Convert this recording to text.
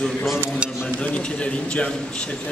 بزرگان و هنرمندانی که در این جمع شرکت.